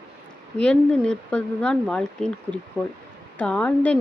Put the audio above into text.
உயர்ந்து நிற்பதுதான் வாழ்க்கையின் குறிக்கோள். தாழ்ந்த.